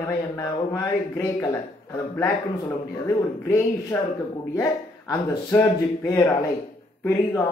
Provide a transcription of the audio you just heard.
நிறம் என்ன? ஒரு மாதிரி கிரே கலர், அதை பிளாக்னு சொல்ல முடியாது, ஒரு கிரேயிஷாக இருக்கக்கூடிய அந்த சர்ஜ் பேரலை பெரிதாக.